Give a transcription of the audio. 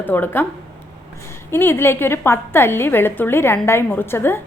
കൊടുക്കാം. ഇനി ഇതിലേക്ക് ഒരു 10 അല്ലി വെളുത്തുള്ളി രണ്ടായി മുറിച്ചത്.